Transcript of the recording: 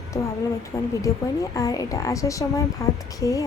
তো ভাবলাম একটুখানি ভিডিও করে নিই। আর এটা আসার সময় ভাত খেয়ে।